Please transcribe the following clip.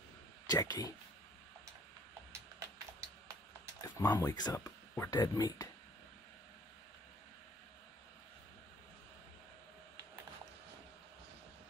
Jackie, if Mom wakes up, we're dead meat.